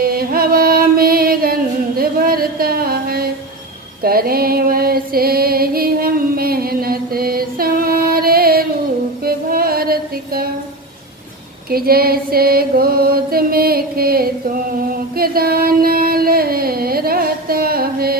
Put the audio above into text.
हवा में गंध भरता है। करें वैसे ही हम मेहनत संवारे रूप भारत का। कि जैसे गोद में खेतों के दाना लहराता है।